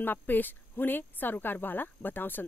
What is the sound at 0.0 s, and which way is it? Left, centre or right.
Speech, left.